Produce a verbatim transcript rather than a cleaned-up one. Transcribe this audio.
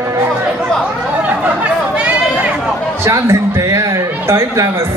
Sáng hình thế tới là.